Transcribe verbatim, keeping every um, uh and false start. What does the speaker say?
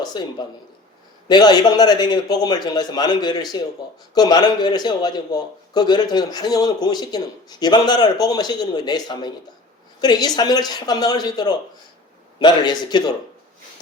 쓰임 받는 거예요. 내가 이방 나라에 다니면서 복음을 전가해서 많은 교회를 세우고 그 많은 교회를 세워가지고 그 교회를 통해서 많은 영혼을 구원시키는 거예요. 이방 나라를 복음을 시키는 것이 내 사명이다. 그래 이 사명을 잘 감당할 수 있도록 나를 위해서 기도를.